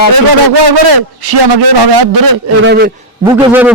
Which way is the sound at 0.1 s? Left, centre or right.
Right.